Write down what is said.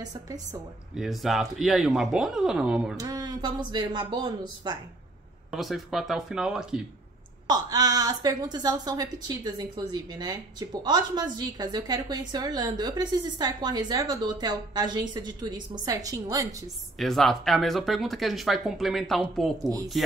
Essa pessoa. Exato. E aí, uma bônus ou não, amor? Vamos ver, uma bônus? Vai. Você ficou até o final aqui. Ó, as perguntas, elas são repetidas, inclusive, né? Tipo, ótimas dicas, eu quero conhecer Orlando. Eu preciso estar com a reserva do hotel, agência de turismo certinho antes? Exato. É a mesma pergunta que a gente vai complementar um pouco. Isso. Que